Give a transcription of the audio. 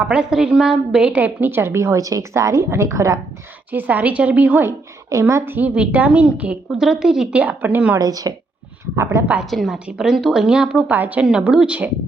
આપણા શરીરમાં બે ટાઈપની ચરબી હોય છે, એક સારી અને ખરાબ. જે સારી ચરબી હોય એમાંથી વિટામિન કે કુદરતી રીતે આપણને મળે છે આપણા પાચનમાંથી, પરંતુ અહીંયા આપણું પાચન નબળું છે.